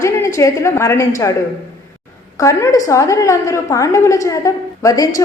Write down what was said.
అర్జునుని చేతిలో మరణించాడు. కర్ణుడు సోదరులందరూ పాండవుల చేత వధించ.